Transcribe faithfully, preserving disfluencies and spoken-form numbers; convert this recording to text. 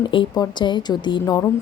এই পর্যায়ে যদি নরম।